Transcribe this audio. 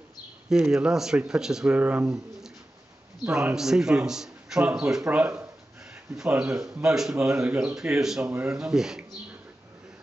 Yeah, your last three pictures were Brighton, sea views. Try and push Brighton. You find that most of mine have got a pier somewhere in them. Yeah.